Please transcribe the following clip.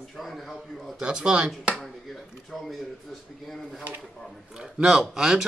I'm trying to help you out. That's fine. What you're trying to get. You told me that if this began in the health department, correct? No, I am.